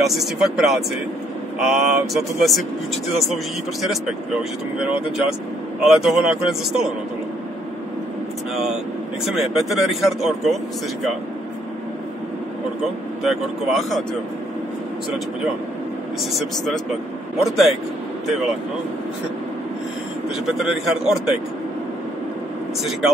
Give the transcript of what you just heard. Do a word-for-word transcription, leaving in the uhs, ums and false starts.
Dal si s tím fakt práci a za tohle si určitě zaslouží prostě respekt, jo, že tomu věnoval ten čas, ale toho nakonec dostalo, no tohle. Uh, jak se jmenuje? Petr Richard Orko se říká. Orko? To je jako Orko Vácha, tyjo. Se na čo podívám, jestli se to nesplet. Ortek, ty vole, no. Takže Petr Richard Ortek se říká.